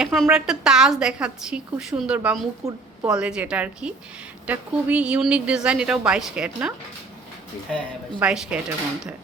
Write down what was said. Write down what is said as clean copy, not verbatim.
এখন আমরা একটা তাজ দেখাচ্ছি, খুব সুন্দর, বা মুকুট বলে যেটা আর কি। এটা খুবই ইউনিক ডিজাইন, এটাও 22 ক্যারেট না? হ্যাঁ। 22 ক্যারেটের মধ্যে।